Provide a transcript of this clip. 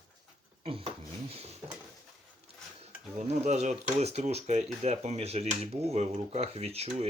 І воно навіть от коли стружка йде поміж різьбу, ви в руках відчуєте.